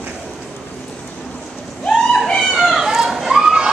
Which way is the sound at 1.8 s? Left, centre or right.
Centre.